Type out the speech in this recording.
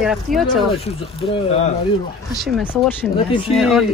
في يوتيوب. ماشي ما يصورش الناس.